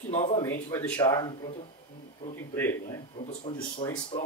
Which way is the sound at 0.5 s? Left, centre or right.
Centre.